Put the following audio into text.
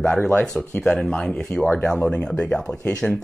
Battery life, so keep that in mind if you are downloading a big application.